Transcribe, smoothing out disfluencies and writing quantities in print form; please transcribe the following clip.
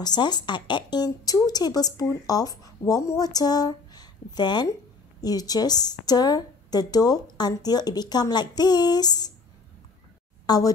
Process, I add in 2 tablespoons of warm water. Then you just stir the dough until it become like this. Our